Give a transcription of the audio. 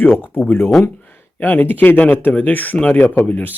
Yok bu bloğun. Yani dikey denetlemede şunları yapabilirsiniz.